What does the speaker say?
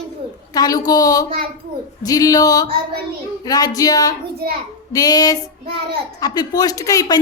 તાલુકો? માલપુર. જિલ્લો? અરવલ્લી. રાજ્ય? ગુજરાત. દેશ? ભારત. આપણી પોસ્ટ કઈ?